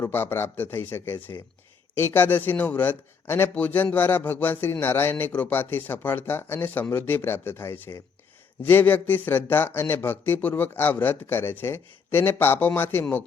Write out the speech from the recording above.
કૃપા પ્રાપ્ત થઈ શકે છે. એકાદશીનું વ્રત અને પૂજન દ્વારા ભગવાન શ્રી નારાયણની કૃપાથી સફળતા અને સમૃદ્ધિ પ્રાપ્ત થાય છે. જે વ્યક્તિ શ્રદ્ધા અને ભક્તિપૂર્વક આ વ્રત કરે છે તેને પાપોમાંથી મુક્ત.